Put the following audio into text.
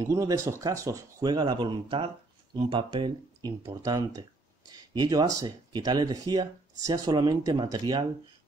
Ninguno de esos casos juega la voluntad un papel importante, y ello hace que tal herejía sea solamente material.